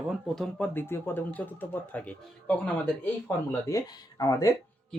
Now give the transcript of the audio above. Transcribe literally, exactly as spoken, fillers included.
যখন প্রথম পদ, দ্বিতীয় পদ এবং চতুর্থ পদ থাকে, তখন আমাদের এই ফর্মুলা দিয়ে আমাদের কি।